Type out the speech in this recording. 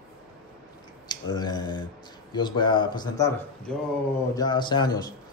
Y os voy a presentar. Yo ya hace años.